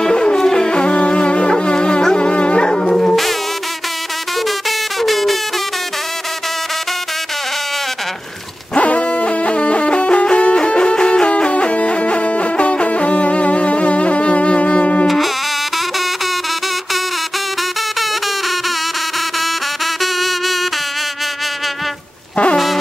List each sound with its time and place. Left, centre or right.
0.0 s music: left
4.5 s music: centre
8.7 s music: left
15.0 s music: centre
20.0 s music: centre